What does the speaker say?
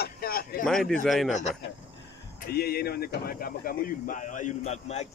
My designer ba. Yie yie ne kama yul mak maki.